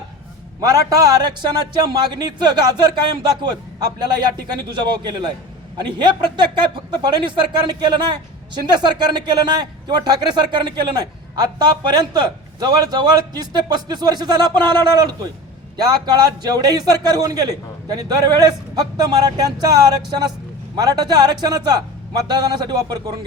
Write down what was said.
मराठा आरक्षणाच्या मागणीचं गाजर कायम दाखवत आपल्याला या ठिकाणी दुजाभाव केलेला आहे. आणि हे प्रत्येक काय फक्त फडणवीस सरकारने केलं नाही, शिंदे सरकारने केलं नाही किंवा ठाकरे सरकारने केलं नाही. आतापर्यंत जवळजवळ 30 ते 35 वर्ष झालं आपण हा लढा लढतोय. त्या काळात जेवढेही सरकार होऊन गेले, त्यांनी दरवेळेस फक्त मराठ्याच्या आरक्षणाचा मतदानासाठी वापर करून.